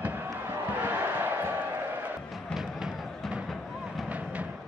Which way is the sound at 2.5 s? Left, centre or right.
Centre.